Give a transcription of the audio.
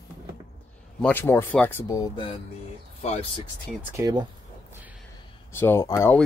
Much more flexible than the 5/16 cable. So I always